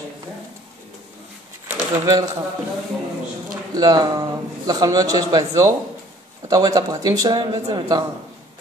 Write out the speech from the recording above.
זה עובר לך לחנויות שיש באזור, אתה רואה את הפרטים שלהם בעצם.